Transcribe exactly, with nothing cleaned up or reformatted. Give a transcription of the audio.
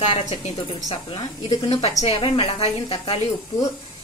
கார சட்னி தொட்டுக்கிட்டு சாப்பிடலாம். இதுக்குன்னு பச்சையாகவே மிளகாயும் தக்காளி உப்பு.